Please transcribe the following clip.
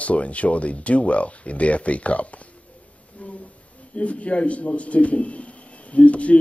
Also ensure they do well in the FA Cup. If care is not taken, the